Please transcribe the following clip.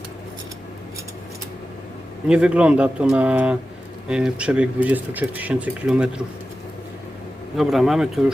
Nie wygląda to na przebieg 23 tysięcy kilometrów. Dobra, mamy tu już.